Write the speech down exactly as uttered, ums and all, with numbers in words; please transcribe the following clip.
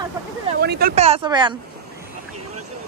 Para que se vea bonito el pedazo, vean.